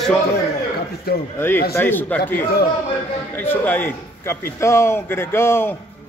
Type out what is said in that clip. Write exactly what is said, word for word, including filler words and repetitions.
Capitão. Aí, tá isso daqui. Capitão. É isso daí. Capitão, Gregão.